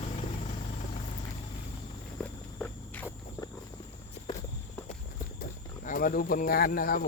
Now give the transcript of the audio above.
มาดูผลงานนะครับ